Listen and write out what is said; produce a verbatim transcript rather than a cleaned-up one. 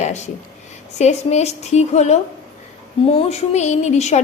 আসি। শেষমেশ ঠিক হলো মৌসুমি ইন রিসর্ট।